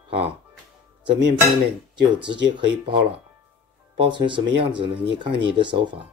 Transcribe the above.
好，这面片呢就直接可以包了，包成什么样子呢？你看你的手法。